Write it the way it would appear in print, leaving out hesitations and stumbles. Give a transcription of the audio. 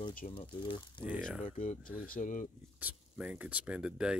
Bunch of them out through there. Yeah. Back up until they set up. Man could spend a day.